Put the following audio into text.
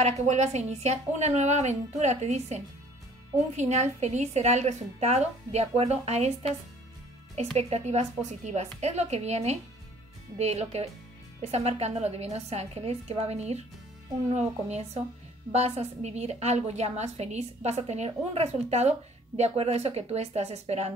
Para que vuelvas a iniciar una nueva aventura, te dicen. Un final feliz será el resultado de acuerdo a estas expectativas positivas. Es lo que viene de lo que te están marcando los divinos ángeles, que va a venir un nuevo comienzo. Vas a vivir algo ya más feliz, vas a tener un resultado de acuerdo a eso que tú estás esperando.